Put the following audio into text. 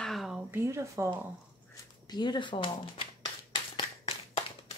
Wow, beautiful. Beautiful.